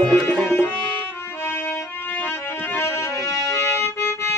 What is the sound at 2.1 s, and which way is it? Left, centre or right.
Music, left.